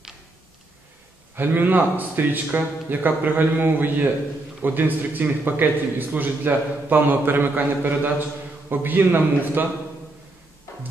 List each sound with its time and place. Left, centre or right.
1.3 s a man's voice: right